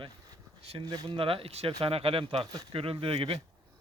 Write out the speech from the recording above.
Şimdi bunlara ikişer tane kalem taktık. Görüldüğü gibi.